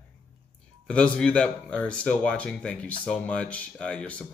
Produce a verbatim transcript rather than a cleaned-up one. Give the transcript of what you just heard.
For those of you that are still watching, thank you so much. Uh, your support.